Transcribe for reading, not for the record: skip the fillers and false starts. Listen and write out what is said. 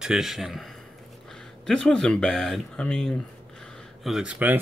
This wasn't bad. I mean, it was expensive.